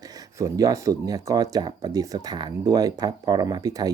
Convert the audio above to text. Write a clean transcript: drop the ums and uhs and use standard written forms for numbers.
ส่วนยอดสุดเนี่ยก็จะประดิษฐานด้วยพระปรมาภิไธย